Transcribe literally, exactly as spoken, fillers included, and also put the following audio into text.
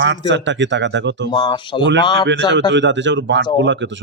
বাচ্চাটা কি টাকা দেখো তো। মাশাআল্লাহ, দুই দাঁত হিসাবে বাঁটগুলা কত।